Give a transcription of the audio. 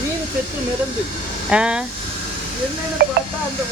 மீன் செத்து மிதந்து. என்னன்னு பார்த்தா அந்த.